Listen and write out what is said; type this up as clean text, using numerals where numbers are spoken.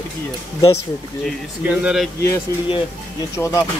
की है। 10 फुट की। जी, इसके अंदर एक ये सीढ़ी है, ये 14 फुट।